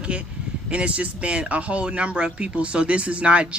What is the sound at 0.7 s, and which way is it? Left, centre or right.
Speech, right.